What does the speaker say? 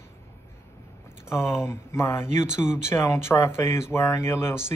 My YouTube channel, Triphase Wiring LLC.